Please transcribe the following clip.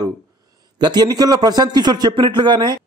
గత ఎన్నికల్లో ప్రశాంత్ కిషోర్ చెప్పినట్లుగానే.